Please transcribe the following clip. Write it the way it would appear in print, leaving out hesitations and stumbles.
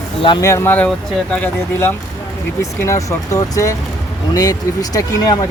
লামিয়ার মারে হচ্ছে টাকা দিয়ে দিলাম। থ্রি পিস কেনার শর্ত হচ্ছে উনি থ্রি পিসটা কিনে আমাকে।